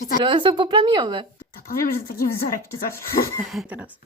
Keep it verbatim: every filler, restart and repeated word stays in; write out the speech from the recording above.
Ale one są poplamione. To powiem, że to taki wzorek czy coś. Teraz.